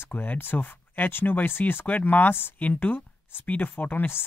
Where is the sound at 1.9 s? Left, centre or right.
Left.